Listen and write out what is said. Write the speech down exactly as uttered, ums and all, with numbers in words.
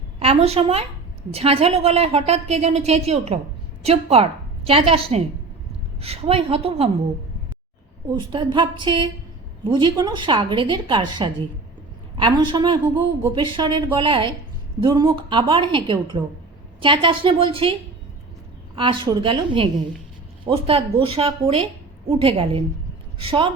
এমন সময় ঝাঁঝালো গলায় হঠাৎ কে যেন চেঁচিয়ে উঠল, চুপ কর, চেঁচাস নে। সবাই হতভম্ব। ওস্তাদ ভাবছে বুঝি কোনো সাগরেদের কারসাজি। এমন সময় হুবহু গোপেশ্বরের গলায় দুর্মুখ আবার হেঁকে উঠল, চেঁচাস নে বলছি। আসর গেল ভেঙে। ওস্তাদ গোসা করে উঠে গেলেন। সব।